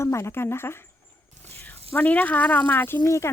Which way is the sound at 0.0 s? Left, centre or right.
Left.